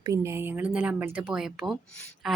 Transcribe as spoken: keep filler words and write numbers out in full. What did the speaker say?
പിന്നെ ഞങ്ങൾ ഇന്നലെ അമ്പലത്തിൽ പോയപ്പോൾ.